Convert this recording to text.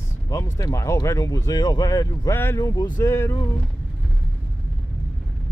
Vamos ter mais. Ó o velho umbuzeiro, ó o velho umbuzeiro.